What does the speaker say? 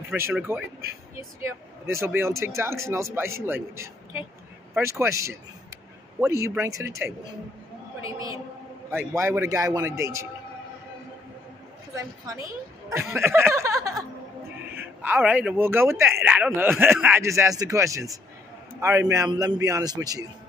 Permission to record? Yes, you do. This will be on TikToks, no spicy language. Okay. First question. What do you bring to the table? What do you mean? Like, why would a guy want to date you? Because I'm funny? All right, we'll go with that. I don't know. I just asked the questions. All right, ma'am, let me be honest with you.